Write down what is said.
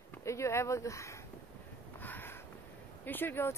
If you ever go, you should go.